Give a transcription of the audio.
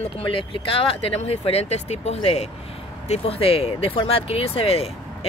Como le explicaba, tenemos diferentes tipos de forma de adquirir CBD.